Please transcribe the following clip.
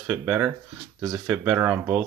Fit better? Does it fit better on both?